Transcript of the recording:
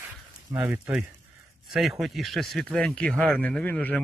Навіть той, цей хоч і ще світленький, гарний, але він уже.